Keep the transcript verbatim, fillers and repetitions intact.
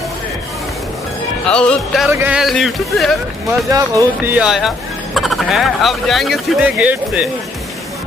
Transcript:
और उतर गए लिफ्ट से, मजा बहुत ही आया है। अब जाएंगे सीधे गेट से।